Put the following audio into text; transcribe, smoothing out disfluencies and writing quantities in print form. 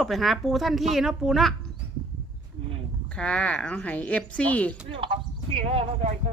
ไปหาปู่ทันทีเนาะปู่เนาะ ค่ะ เอาให้ FC ที่เออมันก็